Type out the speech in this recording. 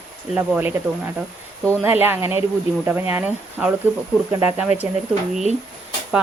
ഉള്ള പോലെയൊക്കെ തോന്നുക കേട്ടോ. തോന്നുകയല്ല, അങ്ങനെ ഒരു ബുദ്ധിമുട്ട്. അപ്പോൾ ഞാൻ അവൾക്ക് കുറുക്കുണ്ടാക്കാൻ വെച്ചൊരു തുള്ളി.